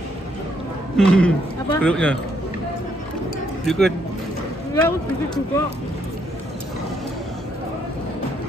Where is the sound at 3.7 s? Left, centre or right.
Centre.